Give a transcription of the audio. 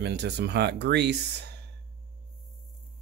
Into some hot grease.